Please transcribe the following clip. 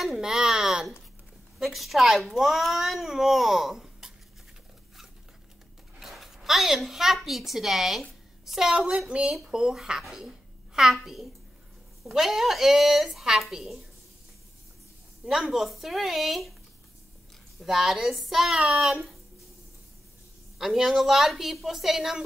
Mad. Let's try one more. I am happy today, so let me pull happy. Happy. Where is happy? Number 3. That is sad. I'm hearing a lot of people say number